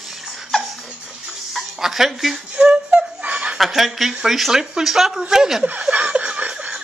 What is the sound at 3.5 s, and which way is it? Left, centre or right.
Speech, centre.